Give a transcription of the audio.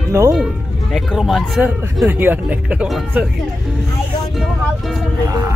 No, necromancer. You are necromancer. I don't know how to summon.